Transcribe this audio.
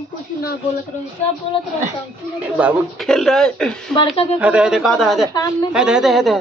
कुछ ना बोलत रही, सब बोलत रहता। बाबू खेल रहे। बड़का। है दे, का दे, काम में। है दे, है दे, है दे।